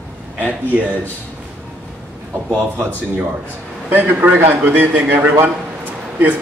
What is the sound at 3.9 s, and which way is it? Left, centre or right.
A man's voice, right.